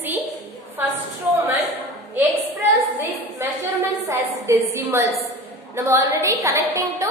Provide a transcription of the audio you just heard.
See, first Roman, express these measurements as decimals. நம்ம already connecting to.